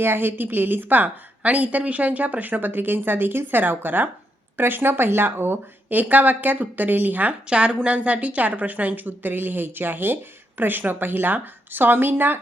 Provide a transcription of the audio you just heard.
आहे ती प्लेलिस्ट पहा आणि इतर विषयांच्या प्रश्नपत्रिकेचा देखील सराव करा. प्रश्न पहिला अ, एका वाक्यात उत्तरे लिहा. 4 गुणांसाठी 4 प्रश्नांची उत्तरे लिहायची आहे. प्रश्न पहिला, स्वामींना.